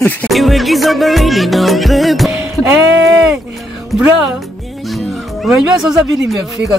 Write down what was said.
Iwe giza, baridi na upepo. Hey, bro. Unajua sasa mimi nimefika.